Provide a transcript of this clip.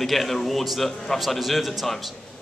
Getting the rewards that perhaps I deserved at times.